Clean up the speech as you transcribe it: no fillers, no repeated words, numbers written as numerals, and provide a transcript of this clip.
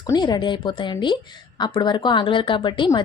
Ready అయిపోతాయండి. అప్పటి వరకు ఆగలేరు కాబట్టి.